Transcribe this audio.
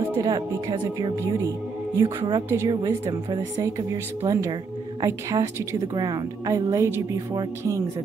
Lifted up because of your beauty. You corrupted your wisdom for the sake of your splendor. I cast you to the ground. I laid you before kings of